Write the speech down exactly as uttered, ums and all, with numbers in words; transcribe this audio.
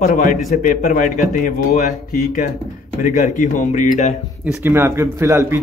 White, जिसे paper white कहते हैं, वो है, ठीक है। मेरे घर की होम ब्रीड है। इसकी मैं आपके फिलहाल।